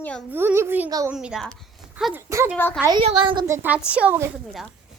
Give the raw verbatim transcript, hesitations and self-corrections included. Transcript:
눈이 부신가 봅니다. 하지, 하지만 가리려고 하는 것들 다 치워보겠습니다.